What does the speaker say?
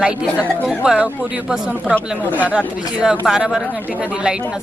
लाईटीचा खूप पूर्वीपासून प्रॉब्लेम होता. रात्रीची 12-12 घंटे कधी लाईट.